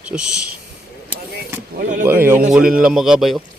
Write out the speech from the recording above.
Sus. Wala Diba, yung huli nila mga kabay oh.